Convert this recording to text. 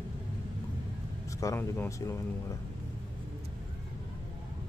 Sekarang juga masih lumayan murah.